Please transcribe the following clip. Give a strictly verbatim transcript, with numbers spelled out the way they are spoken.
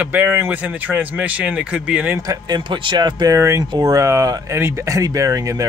A bearing within the transmission. It could be an inp input shaft bearing or uh, any, any bearing in there.